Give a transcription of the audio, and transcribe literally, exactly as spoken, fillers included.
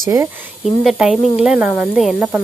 இந்த டைமிங்கில் நான் வந்து என்ன பண்ண.